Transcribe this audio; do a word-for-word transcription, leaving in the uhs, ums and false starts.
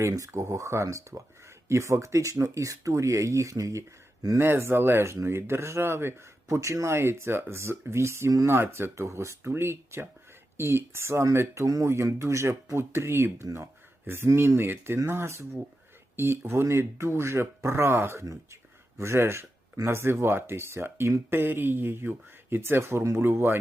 Кримського ханства. І фактично історія їхньої незалежної держави починається з вісімнадцятого століття, і саме тому їм дуже потрібно змінити назву, і вони дуже прагнуть вже ж називатися імперією, і це формулювання.